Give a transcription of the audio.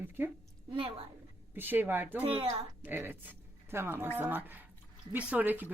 Peki. Ne var? Bir şey vardı. Onu... Teya. Evet. Tamam o zaman. Bir sonraki.